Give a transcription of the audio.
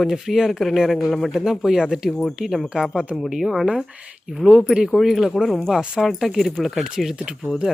கொஞ்சம் ஃப்ரீயாக இருக்கிற நேரங்களில் மட்டும்தான் போய் அதட்டி ஓட்டி நம்ம காப்பாற்ற முடியும். ஆனால் இவ்வளோ பெரிய கோழிகளை கூட ரொம்ப அசால்ட்டாக கீரிப்புள்ள கடிச்சு இழுத்துட்டு போகுது.